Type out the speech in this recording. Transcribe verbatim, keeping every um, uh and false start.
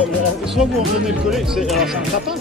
Soit vous revenez le coller, c'est alors c'est un sapin.